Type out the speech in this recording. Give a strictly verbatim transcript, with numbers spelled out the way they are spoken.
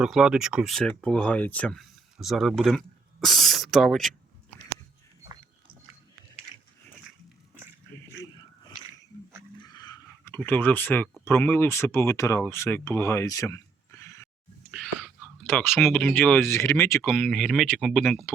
Прокладочкою, все як полагається. Зараз будемо ставити. Тут вже все промили, все повитирали, все як полагається. Так, що ми будемо робити з герметиком? Герметик ми будемо.